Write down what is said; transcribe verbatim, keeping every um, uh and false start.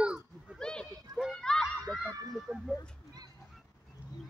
Ne faut pas parce que tu penses, tu dois continuer comme bleu.